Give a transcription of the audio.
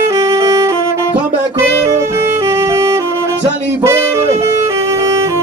Come back home, Johnny boy.